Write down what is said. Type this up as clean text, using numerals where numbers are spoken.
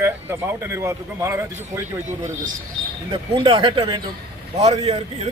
இந்த மாவட்ட நிர்வாகத்துக்கும் மாநகராட்சிக்கும் கோரிக்கை வைத்து வருகிறது. இந்த கூண்டை அகற்ற வேண்டும். பாரதியாருக்கு.